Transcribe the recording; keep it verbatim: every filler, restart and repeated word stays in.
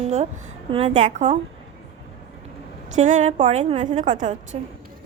তোমরা দেখো। চলো, এবার পরে তোমাদের সাথে কথা হচ্ছে।